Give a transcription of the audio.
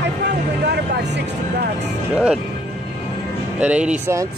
I probably got about $60. Good. At 80 cents?